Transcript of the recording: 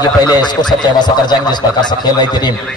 पहले स्कोर सब कर जाएंगे जिस प्रकार से खेल रही थी टीम।